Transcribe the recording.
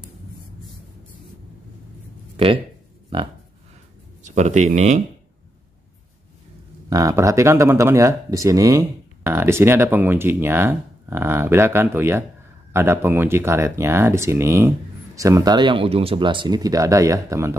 Oke, nah seperti ini. Nah, perhatikan teman-teman ya, di sini. Nah, di sini ada penguncinya. Nah, bedakan tuh ya. Ada pengunci karetnya di sini. Sementara yang ujung sebelah sini tidak ada ya, teman-teman.